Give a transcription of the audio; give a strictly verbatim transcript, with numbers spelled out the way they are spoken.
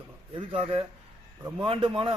எதுக்காக பிரம்மாண்டமான.